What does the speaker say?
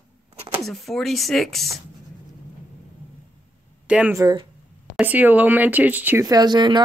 Is a 46 Denver. I see a low mintage 2009.